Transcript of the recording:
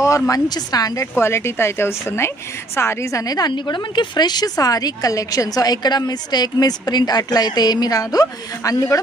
మంచి స్టాండర్డ్ క్వాలిటీతో అయితే వస్తున్నాయి సారీస్ అనేది. అన్నీ కూడా మనకి fresh sorry collection. So ఎక్కడ మిస్టేక్, మిస్ప్రింట్ అట్లా అయితే ఏమీ రాదు. అన్నీ కూడా.